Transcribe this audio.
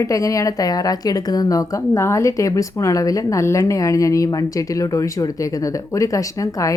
എങ്ങനെയാണ് തയ്യാറാക്കിയെടുക്കുന്നത് നോക്കാം. 4 table spoon അളവിൽ നല്ലെണ്ണയാണ് ഞാൻ ഈ മൺചട്ടിയിലോട്ട് ഒഴിച്ചു കൊടുത്തേക്കുന്നത്. ഒരു കഷ്ണം കായ.